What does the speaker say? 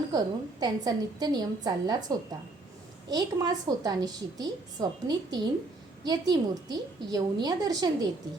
करून त्यांचा नित्यनियम चाललाच होता. एक मास होता निशिती, स्वप्नी तीन यतिमूर्ती येऊनिया दर्शन देती.